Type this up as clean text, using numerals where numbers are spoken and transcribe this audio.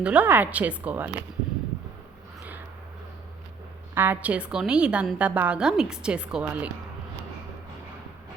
ఇందులో యాడ్ చేసుకోవాలి. యాడ్ చేసుకొని ఇదంతా బాగా మిక్స్ చేసుకోవాలి.